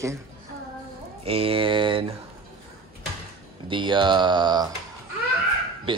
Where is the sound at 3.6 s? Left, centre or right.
Centre.